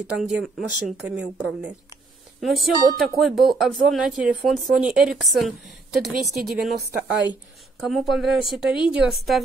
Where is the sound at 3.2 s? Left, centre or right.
Centre.